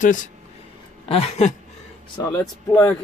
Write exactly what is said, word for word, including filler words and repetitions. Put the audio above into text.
So let's plug.